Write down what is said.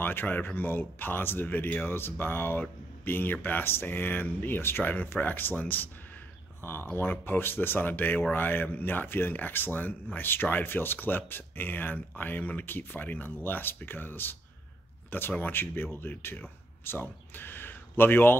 I try to promote positive videos about being your best and, you know, striving for excellence. I want to post this on a day where I am not feeling excellent. My stride feels clipped, and I am going to keep fighting nonetheless because that's what I want you to be able to do too. So, love you all.